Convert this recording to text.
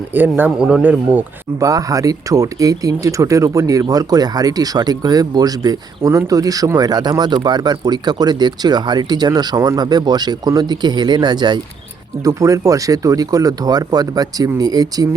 এর নাম উনুনের মুখ বা হাঁড়ির ঠোঁট। এই তিনটি ঠোঁটের উপর নির্ভর করে হাঁড়িটি সঠিকভাবে বসবে। উনুন তৈরির সময় রাধামাধব বারবার পরীক্ষা করে দেখছিল হাঁড়িটি যেন সমানভাবে বসে, কোনো দিকে হেলে না যায়। দুপুরের পর সে তৈরি করলো ধোয়ার পথ বা চিমনি। এই চিমনি।